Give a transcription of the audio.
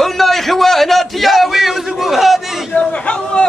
Qulna ixwan ad yawi uzgu hadi.